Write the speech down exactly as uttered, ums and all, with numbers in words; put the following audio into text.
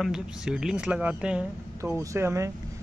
हम जब सीडलिंग्स लगाते हैं तो उसे हमें।